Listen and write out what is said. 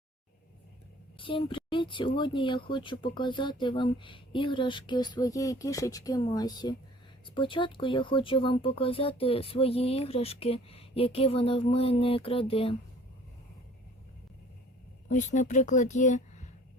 Всім привіт! Сьогодні я хочу показати вам іграшки своєї кішечки Масі. Спочатку я хочу вам показати свої іграшки, які вона в мене краде. Ось, наприклад, є.